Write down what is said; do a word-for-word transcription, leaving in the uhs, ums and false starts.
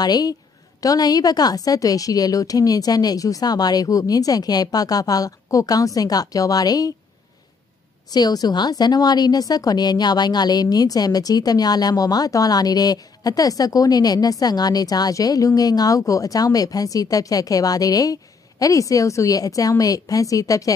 တယ်။တော်လန်ရေးဘက်ကအဆက်အသွယ်ရှိတယ်လို့ထင်မြင်ချက်နဲ့ယူဆပါတယ်ဟုမြင်းခြံခရိုင်ပကဖကိုကောင်းစင်ကပြောပါတယ်။စစ်အုပ်စုဟာဇန်နဝါရီနှစ်ဆယ့်ခုနစ်ရက်ညပိုင်းကလည်းမြင်းခြံမကြီးတများလမ်းပေါ်မှာတွာလာနေတဲ့အသက်ဆယ့်ကိုးနှစ်နဲ့နှစ်ဆယ့်ငါးနှစ်ကြားအရွယ်လူငယ်ငါးဦးကိုအကြောင်းမဲ့ဖမ်းဆီးသတ်ဖြတ်ခဲ့ပါသေးတယ်။အဲ့ဒီစစ်အုပ်စုရဲ့အကြောင်းမဲ့ဖမ်းဆီးသတ်ဖြတ်